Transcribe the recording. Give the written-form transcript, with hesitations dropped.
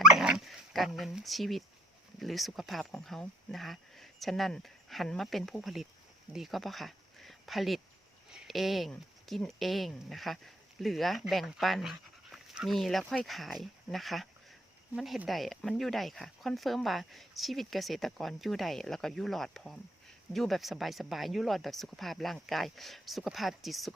งาน การเงิน ชีวิต หรือสุขภาพของเฮานะคะ ฉะนั้นหันมาเป็นผู้ผลิตดีกว่าบ่คะ ผลิตเอง กินเองนะคะ เหลือแบ่งปัน มีแล้วค่อยขายนะคะ มันเฮ็ดได้ มันอยู่ได้ค่ะ คอนเฟิร์มว่าชีวิตเกษตรกรอยู่ได้ แล้วก็อยู่รอดพร้อม อยู่แบบสบายๆ อยู่รอดแบบสุขภาพร่างกาย สุขภาพจิต สุข